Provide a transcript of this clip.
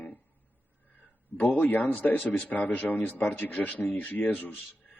Bo Jan zdaje sobie sprawę, że on jest bardziej grzeszny niż Jezus.